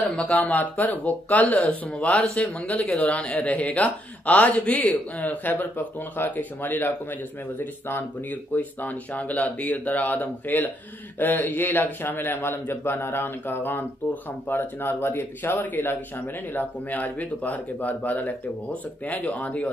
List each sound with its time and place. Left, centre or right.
0.2 s a man's voice: left